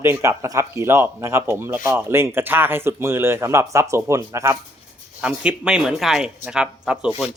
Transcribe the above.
เด้งกลับนะครับกี่รอบนะครับผมแล้วก็เร่งกระชากให้สุดมือเลยสำหรับซับโสพลนะครับ ทำคลิปไม่เหมือนใครนะครับซับโสพล